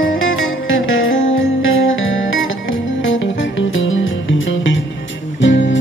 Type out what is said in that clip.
(no speech)